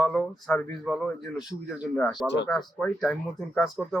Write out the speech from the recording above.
ভালো সার্ভিস ভালো, এই জন্য সুবিধার জন্য আসে। ভালো কাজ পাই, টাইম মতন কাজ করতে।